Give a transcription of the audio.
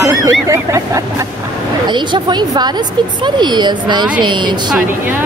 A gente já foi em várias pizzarias, né, gente? Pizzaria.